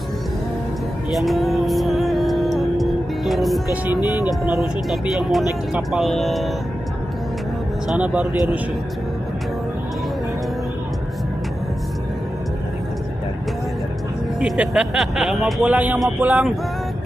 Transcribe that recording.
Yang turun ke sini nggak pernah rusuh, tapi yang mau naik ke kapal sana baru dia rusuh. Yang mau pulang, yang mau pulang.